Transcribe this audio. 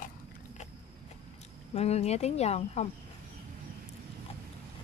Mọi người nghe tiếng giòn không?